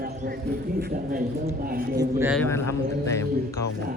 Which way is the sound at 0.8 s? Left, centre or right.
Right.